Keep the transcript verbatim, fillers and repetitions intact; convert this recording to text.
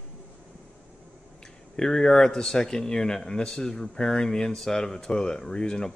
Here we are at the second unit, and this is repairing the inside of a toilet. We're using a